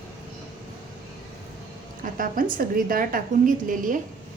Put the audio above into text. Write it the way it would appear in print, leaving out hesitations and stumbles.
आता आपण सगळी डाळ टाकून घेतलेली आहे.